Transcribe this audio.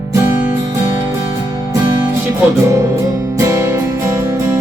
C 코드.